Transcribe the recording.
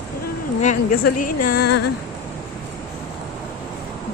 Ngayon, gasolina.